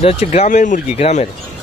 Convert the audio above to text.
এটা হচ্ছে গ্রামের মুরগি, গ্রামের।